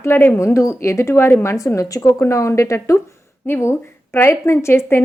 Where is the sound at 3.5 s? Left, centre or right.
Left.